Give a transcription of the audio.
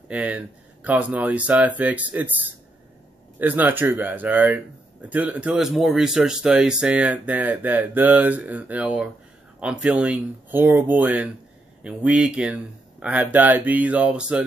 and causing all these side effects. It's not true, guys. All right. Until there's more research studies saying that it does, or I'm feeling horrible and weak and I have diabetes all of a sudden.